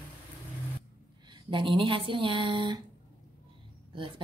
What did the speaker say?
Dan ini hasilnya.